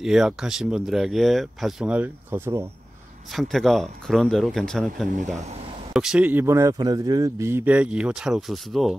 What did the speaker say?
예약하신 분들에게 발송할 것으로 상태가 그런대로 괜찮은 편입니다. 역시 이번에 보내드릴 미백 2호 찰옥수수도